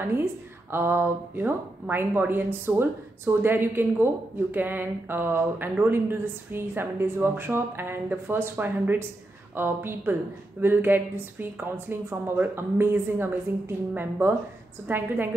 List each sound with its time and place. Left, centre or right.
0.0 s speech: right